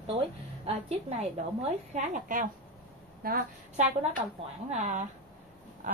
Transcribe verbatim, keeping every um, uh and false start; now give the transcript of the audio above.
Túi. À, chiếc này độ mới khá là cao. Đó, size của nó tầm khoảng à,